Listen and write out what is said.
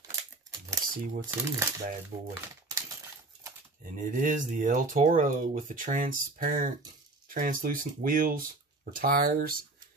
Let's see what's in this bad boy. And it is the Eltoro with the transparent, translucent wheels or tires.